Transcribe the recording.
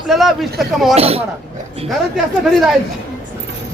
आपल्याला 20% वाटा पाडा, कारण त्याचं घरी जायचं.